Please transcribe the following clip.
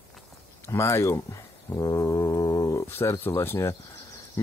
Maju w sercu właśnie.